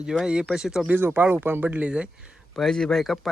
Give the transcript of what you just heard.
ગયું હોય એ પછી તો બીજું પાળું પણ બદલી જાય. પણ હજી ભાઈ કપા.